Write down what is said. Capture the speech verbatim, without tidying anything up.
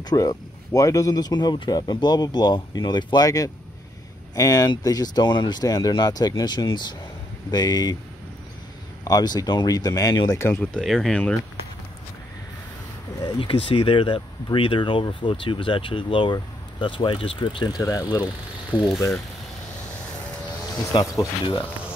Trap. Why doesn't this one have a trap? And blah, blah, blah. You know, they flag it and they just don't understand. They're not technicians. They obviously don't read the manual that comes with the air handler. You can see there that breather and overflow tube is actually lower. That's why it just drips into that little pool there. It's not supposed to do that.